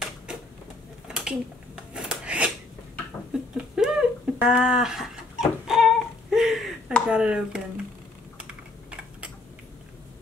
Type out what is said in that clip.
Fucking. Ah! I got it open.